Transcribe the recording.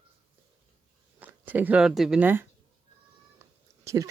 Tekrar dibine.